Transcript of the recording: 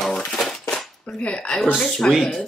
Okay, I want to try this.